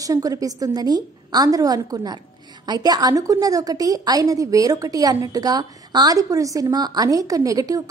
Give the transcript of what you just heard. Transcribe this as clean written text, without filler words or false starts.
కురిపిస్తుందని అందరూ అనుకున్నారు. అయితే అనుకున్నదొకటి అయినది వేరొకటి అన్నట్టుగా ఆదిపురుష్ సినిమా అనేక నెగటివ్